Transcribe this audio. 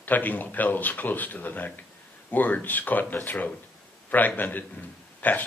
Tugging lapels close to the neck, words caught in the throat, fragmented and passing.